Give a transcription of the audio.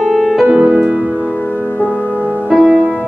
(no speech)